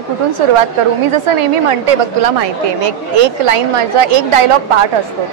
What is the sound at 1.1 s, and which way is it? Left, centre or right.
A woman's voice, right.